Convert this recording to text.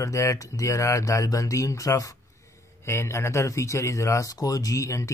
That there are Dalbandin Trough, and another feature is Roscoe G.